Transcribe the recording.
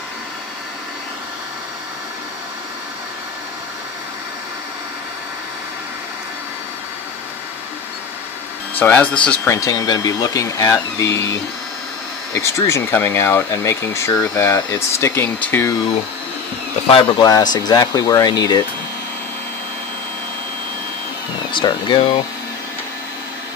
So as this is printing, I'm going to be looking at the extrusion coming out and making sure that it's sticking to the fiberglass exactly where I need it. It's starting to go.